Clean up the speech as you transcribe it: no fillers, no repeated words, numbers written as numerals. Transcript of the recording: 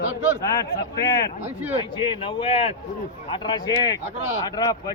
60, 70, 80, 90, 1800, 18.